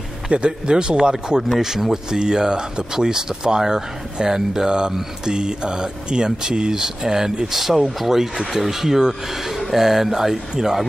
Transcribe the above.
Yeah, there's a lot of coordination with the police, the fire, and the EMTs, and it's so great that they're here. And I